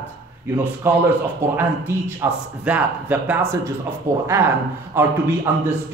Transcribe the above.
You know, scholars of Quran teach us that the passages of Quran are to be understood.